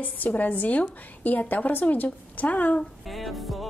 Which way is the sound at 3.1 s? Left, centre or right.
Centre.